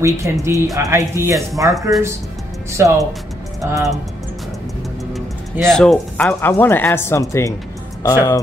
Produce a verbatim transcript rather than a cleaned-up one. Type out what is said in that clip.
We can D, I D as markers. So, um, yeah. So I, I want to ask something. Sure. Um,